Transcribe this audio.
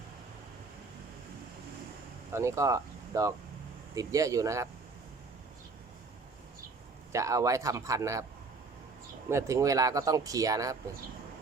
ตอนนี้ก็ดอก ติดเยอะอยู่นะครับ จะเอาไว้ทำพันธุ์นะครับ เมื่อถึงเวลาก็ต้องเขี่ยนะครับ